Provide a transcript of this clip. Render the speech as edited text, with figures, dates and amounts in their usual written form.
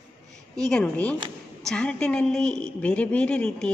ಈಗ ನೋಡಿ, ಚಾರ್ಟಿನಲ್ಲಿ ಬೇರೆ ಬೇರೆ ರೀತಿಯ.